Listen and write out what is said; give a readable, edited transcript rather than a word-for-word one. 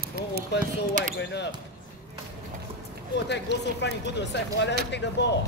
Don't open so wide, Gwyneth. Go attack, go so front, you go to the side for what? Let her take the ball.